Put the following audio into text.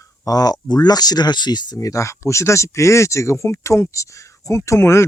물낚시를 할 수 있습니다. 보시다시피 지금 홈통을